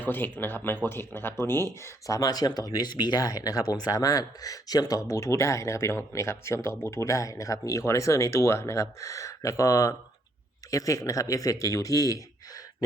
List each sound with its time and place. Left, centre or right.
0.0 s speech: left
2.0 s speech: left